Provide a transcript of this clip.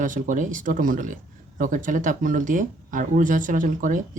চলাচল করে স্ট্রাটোমণ্ডলে, রকেট চলে তাপমণ্ডল দিয়ে, আর উড়োজাহাজ চলাচল করে।